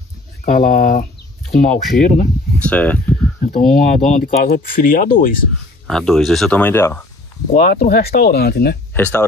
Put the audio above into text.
Ficar lá com mau cheiro, né? Certo. Então a dona de casa preferia A2. A2, esse é o tamanho ideal. 4 restaurante, né?